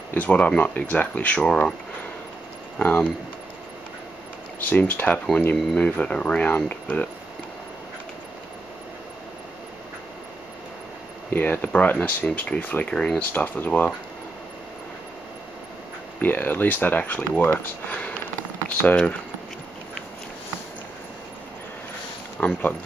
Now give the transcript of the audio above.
is what I'm not exactly sure on. Seems to happen when you move it around, but yeah, the brightness seems to be flickering and stuff as well. Yeah, at least that actually works. So unplug.